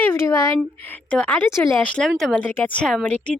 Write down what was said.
Everyone, তো আরও চলে আসলাম তোমাদের কাছে আমার একটি।